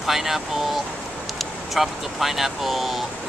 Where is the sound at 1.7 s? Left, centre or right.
Centre.